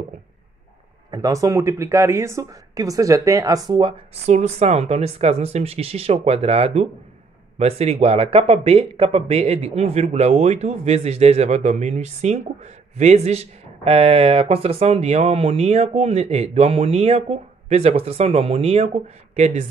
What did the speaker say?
Então, só multiplicar isso que você já tem a sua solução. Então, nesse caso, nós temos que x ao quadrado vai ser igual a Kb. Kb é de 1,8 vezes 10 elevado ao menos 5, vezes a concentração de amoníaco, do amoníaco, vezes a concentração do amoníaco, que é de